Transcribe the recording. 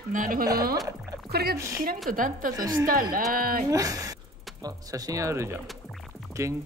なるほど。これがピラミッドだったとしたら。あ、写真あるじゃん。原。